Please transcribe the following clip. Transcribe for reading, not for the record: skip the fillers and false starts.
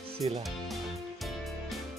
Sila.